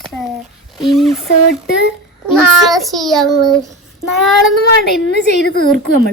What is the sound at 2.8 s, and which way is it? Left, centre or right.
Speech, centre.